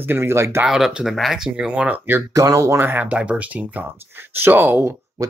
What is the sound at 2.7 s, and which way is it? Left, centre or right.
Speech, right.